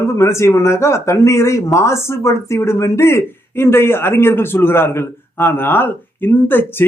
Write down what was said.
என்ன செய்யும்னாக்கா தண்ணீரை மாசுபடுத்திவிடும் என்று இன்றைய அறிஞர்கள் சொல்கிறார்கள். ஆனால் இந்த